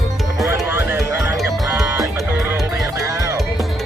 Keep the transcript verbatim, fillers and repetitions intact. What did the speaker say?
ขบวนมหนึ่งกำลังจะผ่านประตูโรงเรียนแล้ว